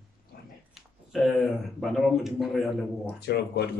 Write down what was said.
Bana ba Modimo, re ya leboga. Children of God,